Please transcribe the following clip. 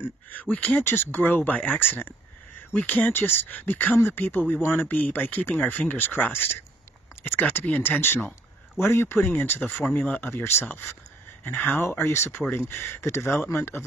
We can't just grow by accident. We can't just become the people we want to be by keeping our fingers crossed. It's got to be intentional. What are you putting into the formula of yourself? And how are you supporting the development of